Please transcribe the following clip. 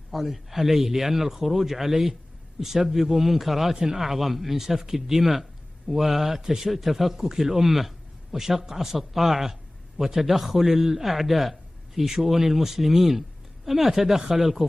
عليه، لأن الخروج عليه يسبب منكرات أعظم من سفك الدماء وتفكك الأمة وشق عصا الطاعة وتدخل الأعداء في شؤون المسلمين. فما تدخل الكفار.